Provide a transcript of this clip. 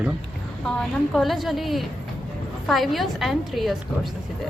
ನಮ್ಮ ಕಾಲೇಜಲ್ಲಿ 5 years and 3 years courses ಇದೆ.